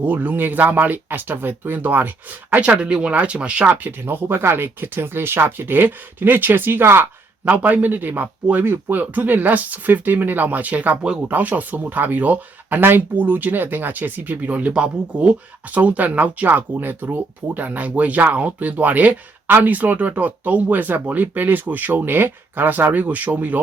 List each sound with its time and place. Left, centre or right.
0.0 s speech: right